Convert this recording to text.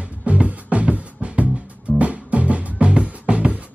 (no speech)